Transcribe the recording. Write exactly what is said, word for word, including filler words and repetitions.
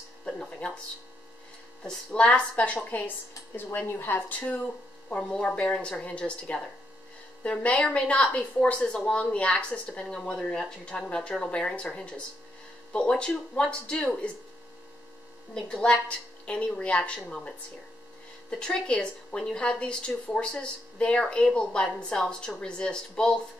but nothing else. The last special case is when you have two or more bearings or hinges together. There may or may not be forces along the axis, depending on whether or not you're talking about journal bearings or hinges. But what you want to do is neglect any reaction moments here. The trick is when you have these two forces, they are able by themselves to resist both.